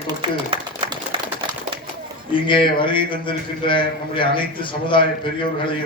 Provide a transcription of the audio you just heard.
தொட்டு இங்கே வருகை தந்திருக்கின்ற நம்முடைய அனைத்து சமுதாய பெரியோர்களையும்.